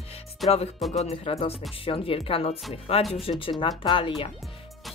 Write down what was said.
Zdrowych, pogodnych, radosnych świąt wielkanocnych. Madziu życzy Natalia.